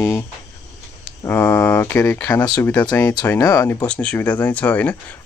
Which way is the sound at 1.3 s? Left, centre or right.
Left.